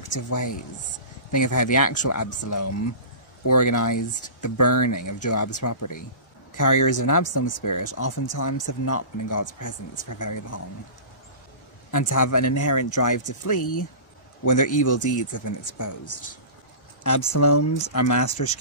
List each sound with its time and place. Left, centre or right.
0.1 s speech: left
11.9 s speech: left